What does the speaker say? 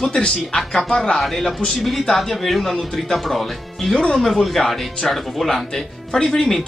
Potersi accaparrare la possibilità di avere una nutrita prole. Il loro nome volgare, cervo volante, fa riferimento